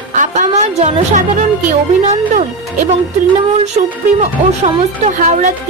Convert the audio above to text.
আপামর জনসাধারণকে অভিনন্দন এবং তৃণমূল সুপ্রিমো ও সমস্ত হাওড়া।